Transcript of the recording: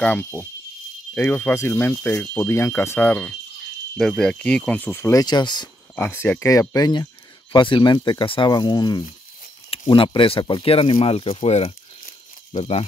campo. Ellos fácilmente podían cazar desde aquí con sus flechas hacia aquella peña. Fácilmente cazaban una presa, cualquier animal que fuera, ¿verdad?